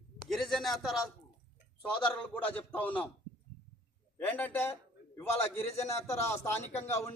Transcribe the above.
గిరిజనేతర సోదరులు కూడా చెప్తా ఉన్నాం. ఏంటంటే ఇవాళ గిరిజనేతర స్థానికంగా ఉండి.